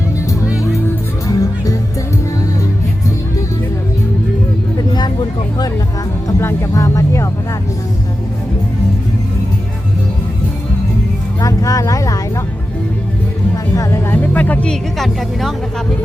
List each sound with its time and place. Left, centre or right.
1.3 s music: left
6.4 s music: left
11.3 s vehicle: left
14.1 s music: left
14.7 s music: centre